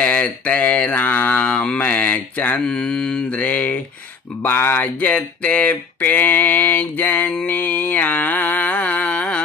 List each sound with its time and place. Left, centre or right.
0.0 s mantra: left
2.6 s speech: centre
3.3 s mantra: left
4.4 s a sound: left
7.4 s mantra: left